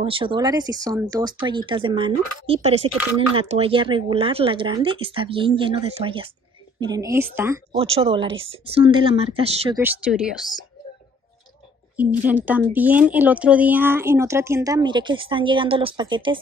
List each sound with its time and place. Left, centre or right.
0.0 s speech: right
7.9 s speech: right
9.8 s speech: centre
12.0 s speech: centre